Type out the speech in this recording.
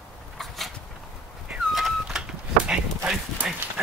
Hey, hey, hey.